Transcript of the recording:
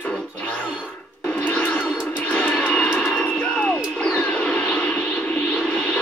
Interrupt.